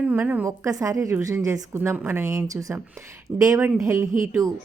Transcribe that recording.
మనం ఒక్కసారి రివిజన్ చేసుకుందాం. మనం ఏం చూసాం? Day 1 Delhi to.